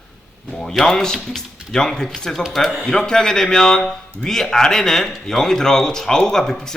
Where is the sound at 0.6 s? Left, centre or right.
Centre.